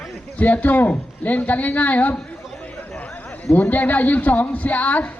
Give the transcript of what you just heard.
เสียโจเล่นกันง่ายๆครับ โดนแย่งได้22เสียอาร์ต